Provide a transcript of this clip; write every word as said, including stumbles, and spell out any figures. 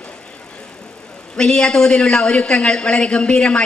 വലിയ തോതിലുള്ള ഒരുക്കങ്ങൾ വളരെ ഗംഭീരമായി.